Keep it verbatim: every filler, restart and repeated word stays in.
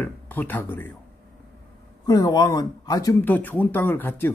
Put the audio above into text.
부탁을 해요. 그러니까 왕은 아, 좀 더 좋은 땅을 갖지.